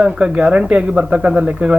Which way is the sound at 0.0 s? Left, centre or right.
Centre.